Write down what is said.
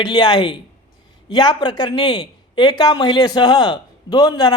घडली आहे. या प्रकरणी एका महिलेसह 2 जणांना.